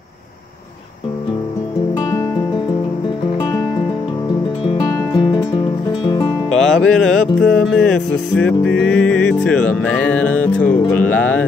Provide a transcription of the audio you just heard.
I've been up the Mississippi to the Manitoba line.